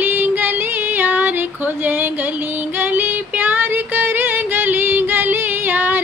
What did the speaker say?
गली यार खोजे गली गली प्यार करे गली गली यार।